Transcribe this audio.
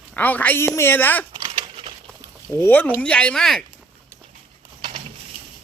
เอาใครอินเมดเหรอ โอ้โหหลุมใหญ่มาก